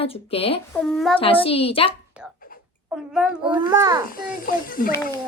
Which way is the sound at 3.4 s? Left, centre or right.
Centre.